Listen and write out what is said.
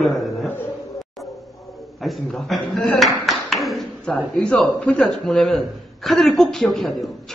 올려놔야 되나요? 알겠습니다. 자, 여기서 포인트가 뭐냐면 카드를 꼭 기억해야 돼요.